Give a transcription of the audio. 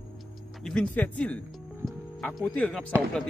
Li vin fètil. Akote ranp sa ou plante.